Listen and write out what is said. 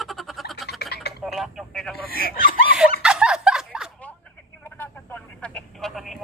Wala ko kailang.